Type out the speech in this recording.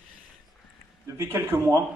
Depuis quelques mois,